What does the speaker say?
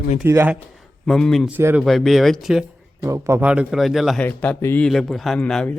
થઈ જાય. મમ્મી ને શેરુભાઈ બે વચ્ચે, પપ્પા ભાડું કરવા ગયેલા હે, તાતે એ લગભગ હાન ના આવી.